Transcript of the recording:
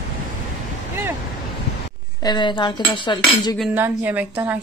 Yürü. Evet arkadaşlar, ikinci günden yemekten.